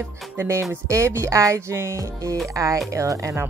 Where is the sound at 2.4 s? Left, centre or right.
Right.